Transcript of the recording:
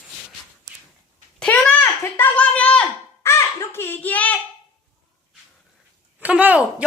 태연아, 됐다고 하면 아! 이렇게 얘기해. 그럼 바로.